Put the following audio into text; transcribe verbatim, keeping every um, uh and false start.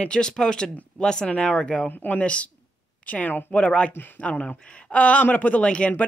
It just posted less than an hour ago on this channel. Whatever, I, I don't know. Uh, I'm gonna put the link in, but